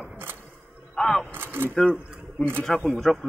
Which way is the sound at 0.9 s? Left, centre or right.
Centre.